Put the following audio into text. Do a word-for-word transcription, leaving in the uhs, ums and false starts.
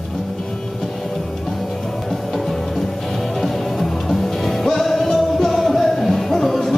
Well, long blonde hair, rose.